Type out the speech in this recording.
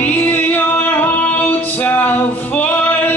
Leave your hotel for.